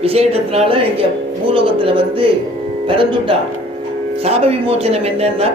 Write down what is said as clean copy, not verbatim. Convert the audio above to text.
விசேஷத்தினால இங்க பூலோகத்துல வந்து பிறந்துட்டான். சாப விமோச்சனம் என்னன்னா,